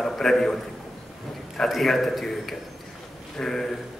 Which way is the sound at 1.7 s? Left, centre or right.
Centre.